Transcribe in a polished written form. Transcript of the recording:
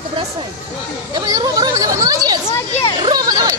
Бросай. Давай, Рома, Рома, давай, молодец! Молодец! Рома, давай!